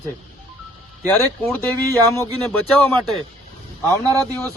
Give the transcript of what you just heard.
છે. ત્યારે કુળદેવી યામોગીને બચાવવા માટે આવનારા દિવસો.